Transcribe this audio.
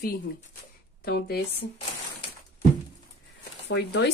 Firme. Então, desse foi 2.